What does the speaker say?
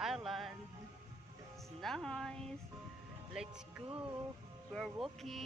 Island. It's nice. Let's go. We're walking.